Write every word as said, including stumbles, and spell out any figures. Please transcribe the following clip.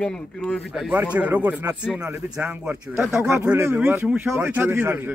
პირობები და ის გვარჩევენ როგორც ნაციონალები ძალიან გვარჩევენ. და დაგვაბრუნებენ ვინც მუშაობდით ადგილებზე.